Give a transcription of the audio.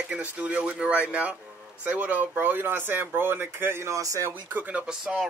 In the studio with me right now. Say what up, bro. You know what I'm saying? Bro in the cut, you know what I'm saying? We cooking up a song.